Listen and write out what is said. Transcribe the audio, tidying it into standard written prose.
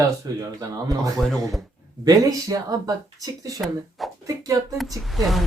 Daha söylüyoruz yani anlamadım. Abone olun. Beleş ya abi, bak çıktı şu anda. Tık yaptın çıktı.